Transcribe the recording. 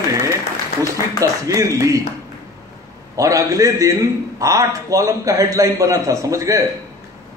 ने उसकी तस्वीर ली और अगले दिन 8 कॉलम का हेडलाइन बना था, समझ गए।